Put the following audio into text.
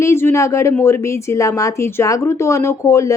જૂનાગઢ, મોરબી જિલ્લામાંથી જાગૃતો અનોખો.